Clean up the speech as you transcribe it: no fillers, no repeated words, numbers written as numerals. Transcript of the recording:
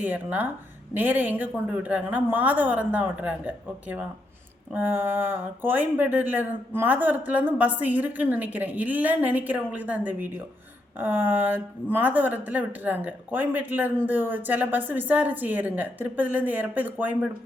ஏறினா நேராக எங்கே கொண்டு விடுறாங்கன்னா மாதவரம் தான் விடுறாங்க. ஓகேவா? கோயம்பேடுலேருந்து மாதவரத்துலேருந்து பஸ்ஸு இருக்குன்னு நினைக்கிறேன். இல்லைன்னு நினைக்கிறவங்களுக்கு தான் இந்த வீடியோ. மாதவரத்தில் விட்டுறாங்க. கோயம்பேட்டிலேருந்து சில பஸ்ஸு விசாரித்து ஏறுங்க. திருப்பதிலேருந்து ஏறப்ப இது கோயம்பேடு.